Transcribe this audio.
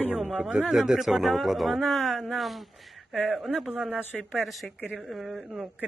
Знайома. Вона нам Де це вона викладала? Вона була нашою першою ну,